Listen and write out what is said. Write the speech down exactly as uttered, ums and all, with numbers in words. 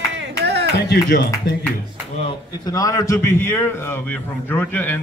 Thank you, John. Thank you. Well, it's an honor to be here. Uh, we are from Georgia, and.